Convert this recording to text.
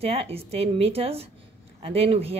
Is 10 meters, and then we